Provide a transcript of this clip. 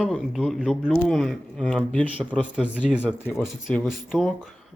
Люблю більше просто зрізати ось цей листок.